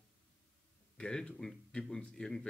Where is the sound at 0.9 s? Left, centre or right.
Centre.